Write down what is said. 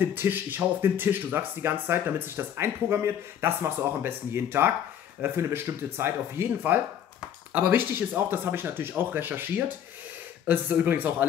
Den Tisch, ich hau auf den Tisch, du sagst die ganze Zeit, damit sich das einprogrammiert. Das machst du auch am besten jeden Tag, für eine bestimmte Zeit auf jeden Fall. Aber wichtig ist auch, das habe ich natürlich auch recherchiert. Es ist übrigens auch alles.